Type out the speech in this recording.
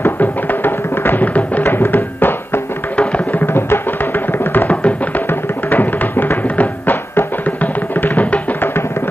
(no speech)